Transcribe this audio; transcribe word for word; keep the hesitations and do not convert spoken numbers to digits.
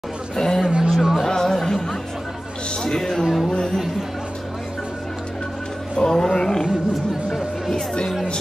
And I still wait. Oh, the things.